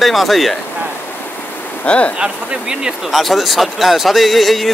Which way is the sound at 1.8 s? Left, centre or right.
Left.